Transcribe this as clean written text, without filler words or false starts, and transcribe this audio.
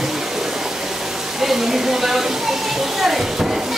で、飲み放題は。